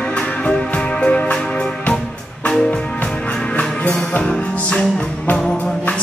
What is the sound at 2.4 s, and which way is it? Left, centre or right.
Music, centre.